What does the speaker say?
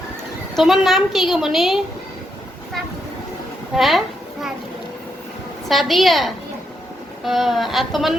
তোমার নাম কি গো মনি? হ্যাঁ, সাদিয়া। আর তোমার?